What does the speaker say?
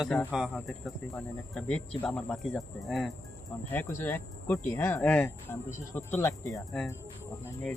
হ্যাঁ হ্যাঁ, দেখতাছি। মানে একটা বেচছি আমার বাতি যাচ্ছে। হ্যাঁ। হ্যাঁ, কইছে 1 কোটি, হ্যাঁ। হ্যাঁ। আমি কইছি 70 লাখ টাকা। হ্যাঁ। ওখানে।